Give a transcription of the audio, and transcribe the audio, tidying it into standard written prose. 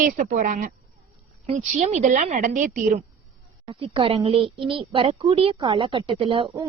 பேச போறாங்க. நிச்சயம் இதெல்லாம் நடந்தே தீரும். ராசிக்காரங்களே, இனி வரக்கூடிய காலகட்டத்துல.